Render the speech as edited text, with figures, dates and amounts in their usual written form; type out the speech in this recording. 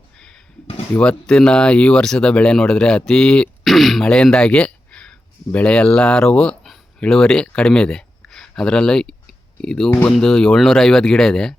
ಇವತ್ತಿನ ಈ ವರ್ಷದ ಬೆಳೆ ನೋಡಿದ್ರೆ ಅತೀ ಮಳೆಯಿಂದಾಗಿ ಬೆಳೆ ಎಲ್ಲರೂ ಇಳುವರಿ ಕಡಿಮೆ ಇದೆ. ಅದರಲ್ಲಿ ಇದು ಒಂದು 750 ಗಿಡ ಇದೆ.